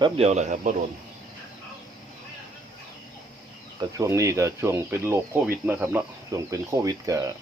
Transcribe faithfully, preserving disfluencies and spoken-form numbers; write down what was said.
ป๊บเดียวแหละครับบ่โดน ก็ช่วงนี้ก็ช่วงเป็นโรคโควิดนะครับเนาะช่วงเป็นโควิดก็